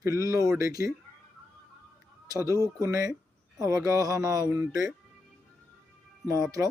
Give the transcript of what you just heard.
పిల్లోడికి చదువుకునే అవగాహన ఉంటే మాత్రం.